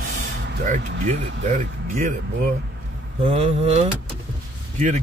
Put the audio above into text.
Daddy can get it. Daddy can get it, boy. Uh-huh. Get it.